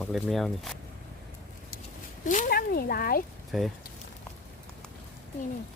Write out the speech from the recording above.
หมากเล็บแมวนี่ นี่น้ำนี่หลาย ใช่ นี่นี่